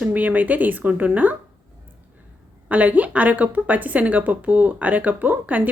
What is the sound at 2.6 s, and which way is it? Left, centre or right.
A woman's voice, right.